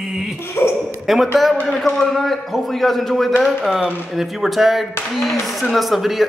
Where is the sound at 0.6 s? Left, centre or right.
Left.